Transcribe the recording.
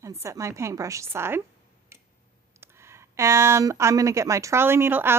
And set my paintbrush aside. And I'm going to get my trolley needle out.